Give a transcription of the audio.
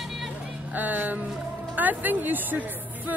I think you should.